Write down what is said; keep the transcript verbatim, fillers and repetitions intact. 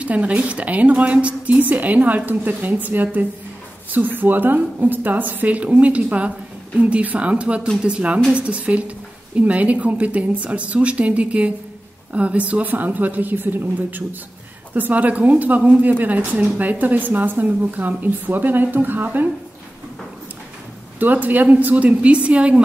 Ein Recht einräumt, diese Einhaltung der Grenzwerte zu fordern. Und das fällt unmittelbar in die Verantwortung des Landes, das fällt in meine Kompetenz als zuständige Ressortverantwortliche für den Umweltschutz. Das war der Grund, warum wir bereits ein weiteres Maßnahmenprogramm in Vorbereitung haben. Dort werden zu den bisherigen